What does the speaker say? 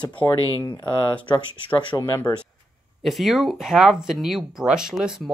Supporting structural members. If you have the new brushless